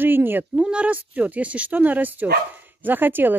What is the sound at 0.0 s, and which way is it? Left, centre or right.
Speech, right.